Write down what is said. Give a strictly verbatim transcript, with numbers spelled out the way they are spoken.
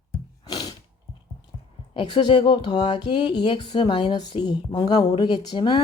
X제곱 더하기 이 엑스 마이너스 이, 뭔가 모르겠지만.